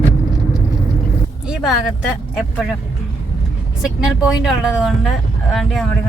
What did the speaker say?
ഈ ഭാഗത്ത് എപ്പോഴും സിഗ്നൽ പോയിന്റ് ഉള്ളത് കൊണ്ട് വണ്ടി അങ്ങോട്ടും.